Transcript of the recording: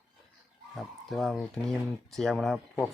ครับ แต่ว่าตัวนี้มันเสียหมดแล้วพวก